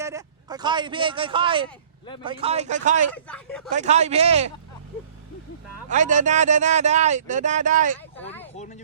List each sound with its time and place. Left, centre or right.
0.0 s speech: centre
3.1 s speech: centre
3.7 s speech: right
5.9 s speech: right
8.1 s a sound: centre